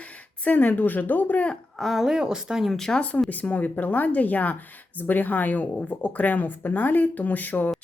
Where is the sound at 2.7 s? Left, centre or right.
Centre.